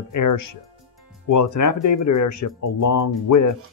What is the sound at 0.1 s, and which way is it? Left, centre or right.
Speech, left.